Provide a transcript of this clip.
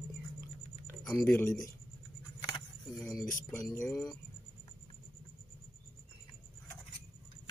Ambil ini dengan lisbannya.